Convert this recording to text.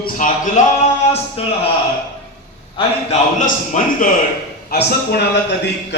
झाकलास तळहात आणि धावलस मनगट, असं कोणाला कधी.